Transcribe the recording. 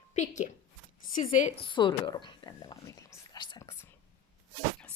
Peki size soruyorum. Ben devam edeyim istersen kızım.